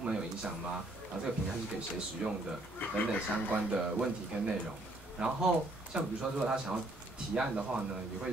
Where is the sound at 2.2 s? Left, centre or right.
Centre.